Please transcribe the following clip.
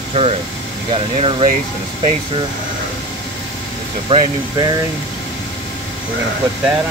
Turret. You got an inner race and a spacer. It's a brand new bearing. We're going to put that